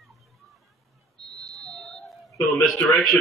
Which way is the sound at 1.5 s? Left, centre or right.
Centre.